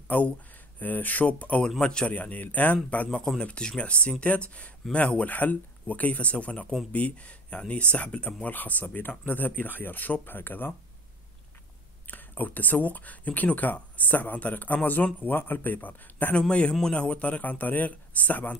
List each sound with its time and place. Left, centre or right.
0.1 s speech: left
1.8 s a man's voice: centre
2.0 s speech: left
3.4 s speech: centre
8.5 s speech: left
12.1 s speech: left
16.3 s speech: centre